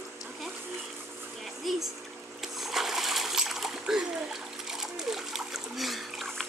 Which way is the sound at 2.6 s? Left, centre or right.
Centre.